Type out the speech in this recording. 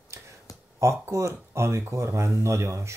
Akkor, amikor már nagyon